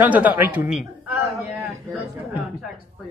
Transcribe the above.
Comes with that right to knee. Oh, yeah, those tax.